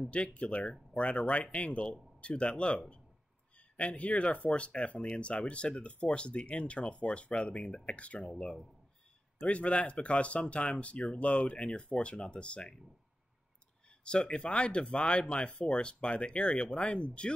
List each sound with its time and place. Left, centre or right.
0.1 s speech: left
9.5 s speech: left
13.8 s speech: left